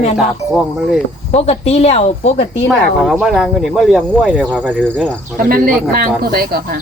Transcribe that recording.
แม่นบ่ ตามคลองมันเลย ปกติแล้ว ปกติแล้ว มาของเอามานั่งกันนี่มาเลี้ยงง่วยเนี่ยข้อยก็ถือกันล่ะ ถ้าแม่นเลขล่างตัวใดก่อนค่ะ